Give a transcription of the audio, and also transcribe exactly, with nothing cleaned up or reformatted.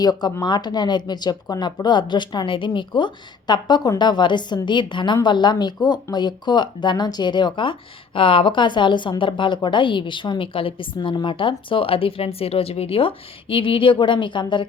ఈ యొక్క మాటని అనేది మీరు చెప్పుకున్నప్పుడు అదృష్టం అనేది మీకు తప్పకుండా వరిస్తుంది. ధనం వల్ల మీకు ఎక్కువ ధనం చేరే ఒక అవకాశాలు, సందర్భాలు కూడా ఈ విశ్వం మీకు కల్పిస్తుంది అనమాట. సో అది ఫ్రెండ్స్ ఈరోజు వీడియో. ఈ వీడియో కూడా మీకు అందరికీ.